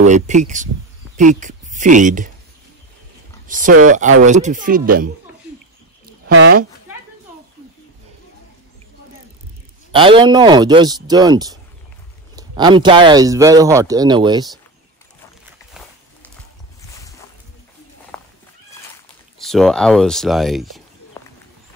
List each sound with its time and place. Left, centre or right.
0.0 s speech: right
3.4 s speech: right
6.3 s speech: right
9.9 s speech: centre
18.1 s horse: centre
19.3 s speech: centre